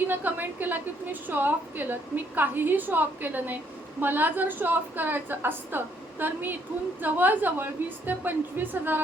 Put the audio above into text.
Comment केला की तुम्ही शो ऑफ केलं. मी काहीही शो ऑफ केलं नाही. मला जर शो ऑफ करायचं असतं तर मी इथून जवळजवळ 20 ते 25 हजार.